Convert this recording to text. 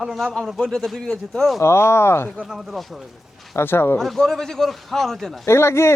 ভালো না, আমরা বন্যাতে ডুবে গেছি তো, সেই কারণে আমাদের লস হয়ে গেছে। আচ্ছা, মানে গরু বেশি গরু খাওয়া হচ্ছে না। এগুলা কি?